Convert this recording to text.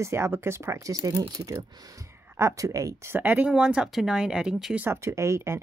Is the abacus practice they need to do. Up to 8. So adding ones up to 9, adding twos up to 8, and